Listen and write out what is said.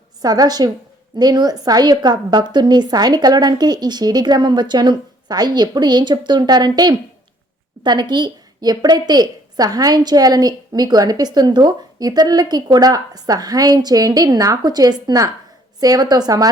సదాశివ్, నేను సాయి యొక్క భక్తుణ్ణి, సాయిని కలవడానికి ఈ షిరిడి గ్రామం వచ్చాను. సాయి ఎప్పుడు ఏం చెప్తూ ఉంటారంటే, తనకి ఎప్పుడైతే సహాయం చేయాలని మీకు అనిపిస్తుందో ఇతరులకి కూడా సహాయం చేయండి, నాకు చేస్తున్న సేవతో సమానం.